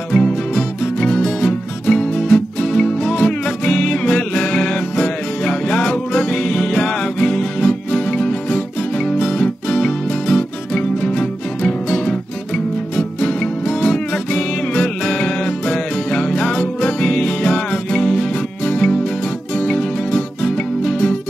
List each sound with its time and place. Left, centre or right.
0.1 s music: centre